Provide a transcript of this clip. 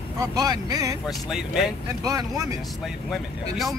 For bond men. For slave men. And bond women. And slave women. And no